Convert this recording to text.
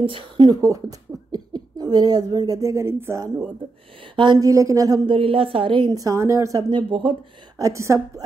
इंसान हो तो, मेरे हस्बैंड कहते हैं अगर इंसान हो तो। हाँ जी, लेकिन अल्हम्दुलिल्लाह सारे इंसान हैं और सब ने बहुत अच्छा, सब।